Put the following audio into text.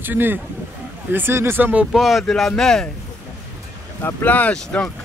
Continue. Ici, nous sommes au bord de la mer, la plage, donc.